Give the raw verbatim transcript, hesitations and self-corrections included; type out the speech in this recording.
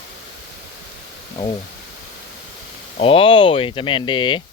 โอ้ โอ้ย จะแม่นเด.